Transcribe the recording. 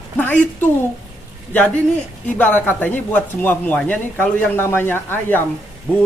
Nah itu. Jadi nih ibarat katanya buat semua-muanya nih, kalau yang namanya ayam,